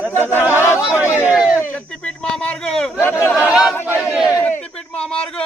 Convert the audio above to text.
शक्तीपीठ महामार्ग, शक्तीपीठ महामार्ग.